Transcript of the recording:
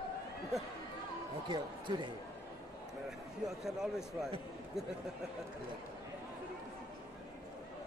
Okay, today. You can always try.